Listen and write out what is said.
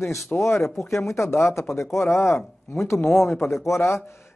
Em história, porque é muita data para decorar, muito nome para decorar.